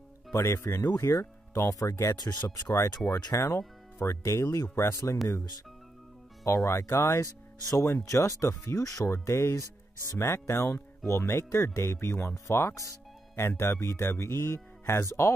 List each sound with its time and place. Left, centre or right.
0.3 s speech: left
1.7 s speech: left
3.5 s speech: left
4.2 s speech: left
4.9 s speech: left
6.4 s speech: left
7.6 s speech: left
9.2 s speech: left